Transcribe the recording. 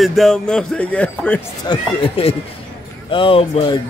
Don't know if they got French toast. Oh my